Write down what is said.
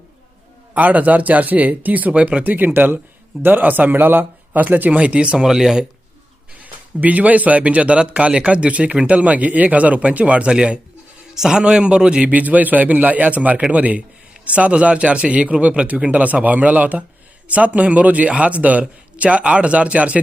8,430 रुपये प्रति क्विंटल दर असा मिळाला असल्याची माहिती समोर आली आहे. बीजवाई सोयाबीनच्या दरात काल एकाच दिवशी क्विंटल मागे 1000 रुपयांची वाढ झाली आहे. 6 नोव्हेंबर रोजी बीजवाई सोयाबीनला याच मार्केटमध्ये 7401 रुपये प्रति क्विंटल असा भाव मिळाला होता. 7 नोव्हेंबर रोजी हाच दर 8400.